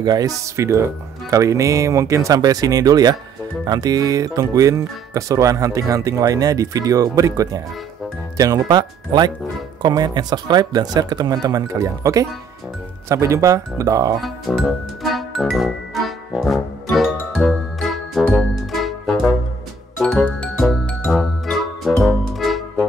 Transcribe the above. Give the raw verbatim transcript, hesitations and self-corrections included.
Guys, video kali ini mungkin sampai sini dulu ya. Nanti tungguin keseruan hunting-hunting lainnya di video berikutnya. Jangan lupa like, comment, and subscribe, dan share ke teman-teman kalian. Oke? Sampai jumpa. Dadah.